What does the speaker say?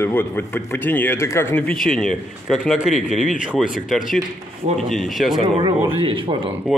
Вот, потяни. Это как на печенье, как на крекере. Видишь, хвостик торчит. Вот он. Сейчас уже, вот здесь, вот он.